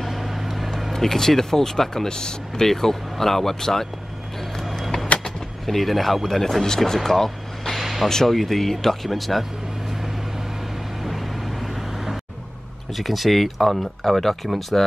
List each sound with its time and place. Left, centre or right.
0.0 s vehicle: centre
0.9 s speech: centre
5.2 s speech: centre
7.8 s a sound: centre
8.3 s speech: centre
9.1 s speech: centre
11.1 s vehicle: centre
12.9 s speech: centre